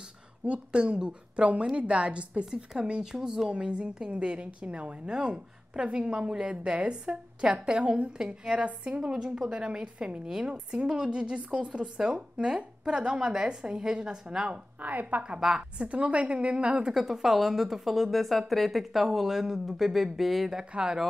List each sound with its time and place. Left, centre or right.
0.5 s a woman's voice: right
3.4 s a woman's voice: right
9.1 s a woman's voice: centre
14.8 s a woman's voice: right
15.8 s a woman's voice: right
16.9 s a woman's voice: centre
20.7 s a woman's voice: right